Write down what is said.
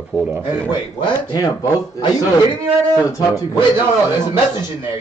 Pulled off. And wait, what? Damn, both. Are you kidding me right now? So the top two. Wait, no, there's a message in there.